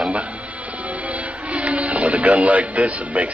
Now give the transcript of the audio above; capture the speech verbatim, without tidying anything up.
Remember? And with a gun like this, it makes